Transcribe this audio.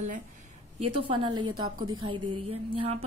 है, ये तो फनल है, ये तो आपको दिखाई दे रही है। यहाँ पर।